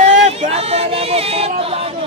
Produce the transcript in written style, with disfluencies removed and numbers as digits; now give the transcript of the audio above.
बाबाको।